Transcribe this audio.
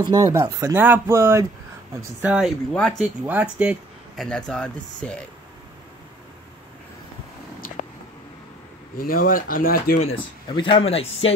Night about FNAF World. I'm so sorry if you watched it, you watched it, and that's all I have to say. You know what? I'm not doing this. Every time when I say